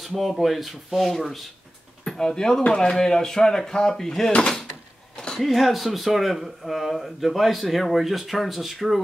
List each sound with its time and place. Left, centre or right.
0.0 s speech: centre
4.3 s speech: left
5.1 s a sound: centre
5.4 s speech: centre